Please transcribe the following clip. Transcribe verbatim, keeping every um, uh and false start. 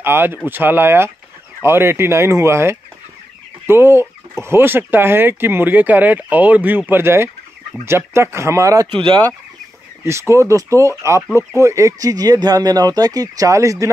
आज उछाल आया और नवासी हुआ है, तो हो सकता है कि मुर्गे का रेट और भी ऊपर जाए। जब तक हमारा चूजा, इसको दोस्तों आप लोग को एक चीज़ ये ध्यान देना होता है कि चालीस दिन।